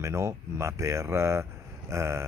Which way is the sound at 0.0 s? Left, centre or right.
Right.